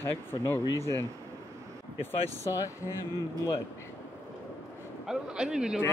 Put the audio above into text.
Heck, for no reason. If I saw him, what? I don't even know.